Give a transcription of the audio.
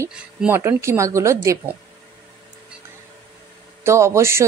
Mutton কিমাগুলো দেব। তো অবশ্যই।